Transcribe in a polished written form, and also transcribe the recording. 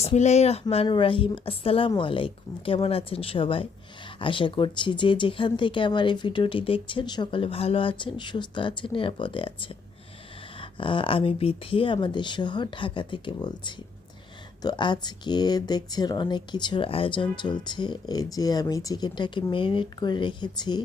বিসমিল্লাহির রহমানির রাহিম। আসসালামু আলাইকুম। কেমন আছেন সবাই? আশা করছি যে যেখান থেকে আমার এই ভিডিওটি দেখছেন সকলে ভালো আছেন, সুস্থ আছেন, নিরাপদে আছেন। আমি বিথি, আমাদের শহর ঢাকা থেকে বলছি। তো আজকে দেখছেন অনেক কিছুর আয়োজন চলছে। এই যে আমি চিকেনটাকে ম্যারিনেট করে রেখেছি।